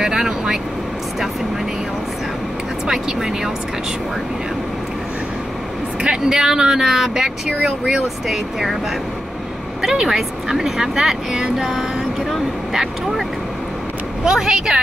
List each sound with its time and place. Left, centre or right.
0.0 s speech: centre
2.9 s speech: centre
6.0 s speech: centre
9.8 s speech: centre
14.2 s speech: centre